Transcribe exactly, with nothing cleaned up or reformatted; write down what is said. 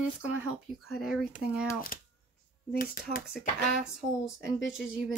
It's gonna help you cut everything out. These toxic assholes and bitches you've been